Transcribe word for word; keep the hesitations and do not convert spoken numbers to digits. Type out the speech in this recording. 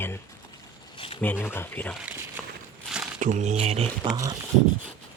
น แม่นอยู่ค่ะพี่น้อง จุ่มใหญ่ๆเลยป๊าด